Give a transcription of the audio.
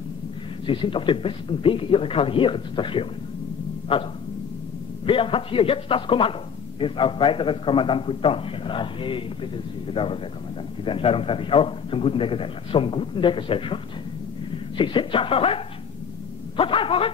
Sie sind auf dem besten Wege, Ihre Karriere zu zerstören. Also, wer hat hier jetzt das Kommando? Bis auf weiteres Kommandant Coutan. General, ich bitte Sie. Bedauere sehr, Kommandant. Diese Entscheidung treffe ich auch zum Guten der Gesellschaft. Zum Guten der Gesellschaft? Sie sind ja verrückt! Total verrückt!